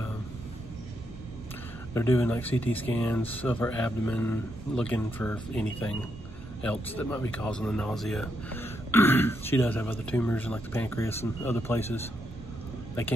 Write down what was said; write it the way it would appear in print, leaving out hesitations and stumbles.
They're doing like CT scans of her abdomen, looking for anything else that might be causing the nausea. She does have other tumors in like the pancreas and other places. They can't.